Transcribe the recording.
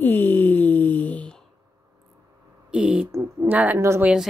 Y nada, no os voy a enseñar.